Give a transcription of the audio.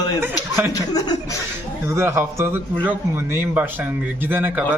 Aynen. Bu da haftalık vlog mu? Neyin başlangıcı? Gidene kadar.